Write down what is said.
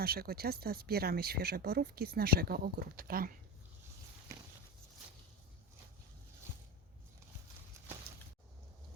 Naszego ciasta zbieramy świeże borówki z naszego ogródka.